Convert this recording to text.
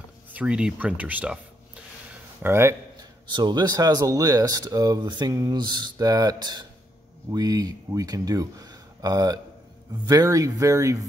3D printer stuff. All right, so this has a list of the things that we can do. Very, very,